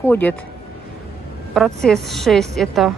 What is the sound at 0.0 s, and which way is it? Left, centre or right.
Speech, centre.